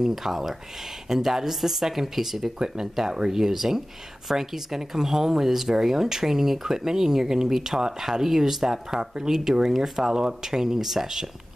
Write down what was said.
Collar. And that is the second piece of equipment that we're using. Frankie's going to come home with his very own training equipment, and you're going to be taught how to use that properly during your follow-up training session.